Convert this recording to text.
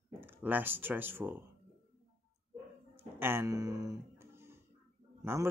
less stressful. And number